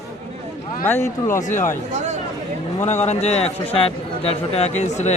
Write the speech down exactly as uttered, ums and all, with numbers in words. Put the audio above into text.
ভাই, একটু লসই হয়, মনে করেন যে একশো ষাট দেড়শো টাকা কেজি ছিল।